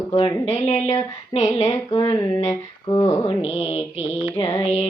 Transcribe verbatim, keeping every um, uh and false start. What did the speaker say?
కొండలలో నెలకొన్న కోనేటి రాయడు.